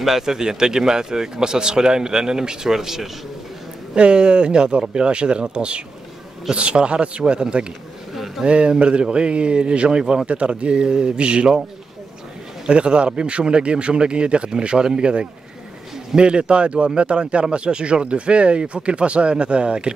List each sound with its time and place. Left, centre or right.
0.0 s speech: centre
3.9 s speech: right
8.1 s a sound: centre
8.5 s speech: right
12.6 s speech: right